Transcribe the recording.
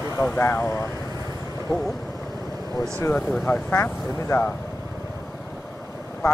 Cái cầu Rào cũ hồi xưa từ thời Pháp đến bây giờ.